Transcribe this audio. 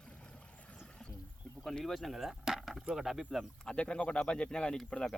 ఇప్పుడు కొన్ని నీళ్ళు వచ్చినాం కదా, ఇప్పుడు ఒక డబ్బా ఇప్పుదాం. అర్ధ ఎకరంగా ఒక డబ్బా అని చెప్పినా కదా నీకు ఇప్పటిదాకా.